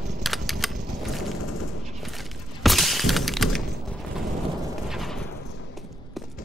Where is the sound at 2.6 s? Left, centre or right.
Centre.